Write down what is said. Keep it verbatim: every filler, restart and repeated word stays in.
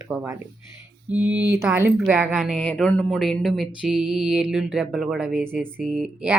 పెట్టుకోవాలి. ఈ తాలింపు వేగానే రెండు మూడు ఎండుమిర్చి, ఈ వెల్లుల్లి రెబ్బలు కూడా వేసేసి.